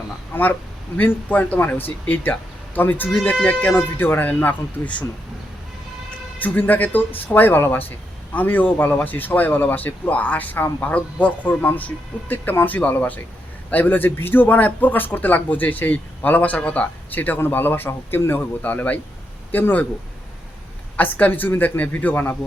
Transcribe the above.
না। আমার main point তোমার হচ্ছে এইটা। তো আমি জুবিন দাকে নিয়ে কেন ভিডিও বানালাম না, এখন তুমি শোনো। জুবিনদাকে তো সবাই ভালোবাসে, আমিও ভালোবাসি, সবাই ভালোবাসে, পুরো আসাম ভারতবর্ষর মানুষই, প্রত্যেকটা মানুষই ভালোবাসে। তাই বলে যে ভিডিও বানায় প্রকাশ করতে লাগবো যে সেই ভালোবাসার কথা, সেটা কোনো ভালোবাসা হোক কেমনে হইব তাহলে ভাই, কেমনে হইব? আজকে আমি জুবিন দাকে নিয়ে ভিডিও বানাবো।